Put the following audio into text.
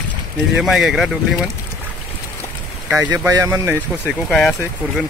नैबे माइ गायग्रा दुब्लिमोन, गायजोब्बायामोन, नै ससेखौ गायासै, खुरगोन।